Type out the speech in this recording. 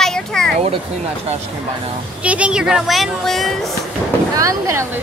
Your turn. I would have cleaned that trash can by now. Do you think you're going to win, lose? No, I'm going to lose.